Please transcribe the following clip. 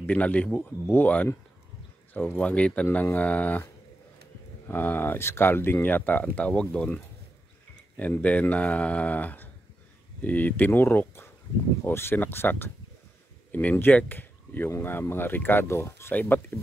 Binalibuan sa pamamagitan ng scalding yata ang tawag doon. And then itinurok o sinaksak, in-inject yung mga rikado sa iba't iba.